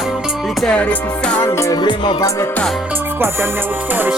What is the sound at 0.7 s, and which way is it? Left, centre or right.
Music, left.